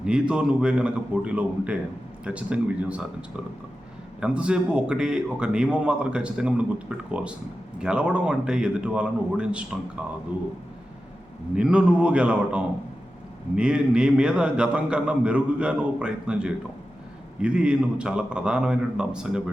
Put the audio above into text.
నీతో నువ్వే కనుక పోటీలో ఉంటే ఖచ్చితంగా విజయం సాధించగలుగుతావు. ఎంతసేపు ఒక నియమం మాత్రం ఖచ్చితంగా మనం గుర్తుపెట్టుకోవాల్సింది, గెలవడం అంటే ఎదుటి వాళ్ళను ఓడించడం కాదు, నిన్ను నువ్వు గెలవటం, నీ మీద గతం కన్నా మెరుగుగా నువ్వు ప్రయత్నం చేయటం. ఇది నువ్వు చాలా ప్రధానమైనటువంటి అంశంగా.